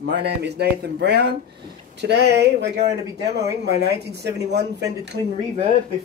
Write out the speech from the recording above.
My name is Nathan Brown. Today we're going to be demoing my 1971 Fender Twin Reverb.